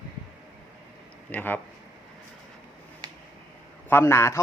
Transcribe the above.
นะครับ ความหนาเท่า